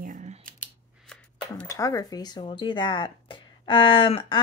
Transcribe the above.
Yeah, chromatography, so we'll do that.